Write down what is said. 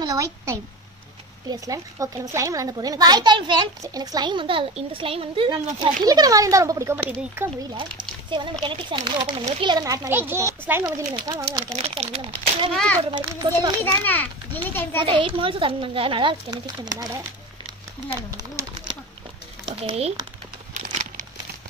White time. Clear slime. Okay, நம்ம slime விளையாட போகிறோம். White time friends. எனக்கு ஸ்லைம் வந்து இந்த ஸ்லைம் வந்து இழுக்கிற மாதிரி இருந்தால் ரொம்ப பிடிக்கும். பட் இது இழுக்க முடியல. சரி, வந்து நம்ம கெனடிக் சாண்ட் வந்து ஓப்பன் பண்ணி கீழே ஏதாவது மேட் மாதிரி ஸ்லைம் ரொம்ப ஜில்லுன்னு இருக்கா. வாங்க, நம்ம கெனடிக் சாண்ட் வந்து நம்ம விரிச்சு போடுற மாதிரி ஜெல்லி தானே, ஜெல்லி டைம் தானே. மொத்தம் 8 மால்ஸ் தந்தாங்க. நல்லா இருக்கு கெனடிக் சாண்ட் விளையாட. ஓகே.